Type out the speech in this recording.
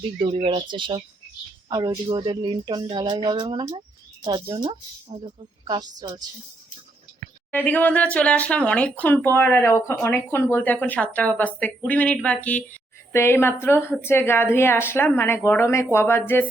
দিক দৌড়ে বেড়াচ্ছে সব। আর ওইদিকে ওদের লিন্টন ঢালাই হবে মনে হয়, তার জন্য ওই দেখো কাজ চলছে। এদিকে বন্ধুরা চলে আসলাম অনেকক্ষণ পর, আর অনেকক্ষণ বলতে এখন 7টা বাজতে 20 মিনিট বাকি। তো এই মাত্র হচ্ছে গা ধুয়ে আসলাম, মানে গরমে কবার যে।